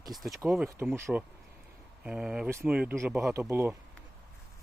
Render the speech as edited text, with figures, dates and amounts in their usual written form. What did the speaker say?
Кісточкових, тому що весною дуже багато було.